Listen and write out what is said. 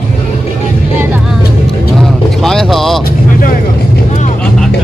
啊，尝一口。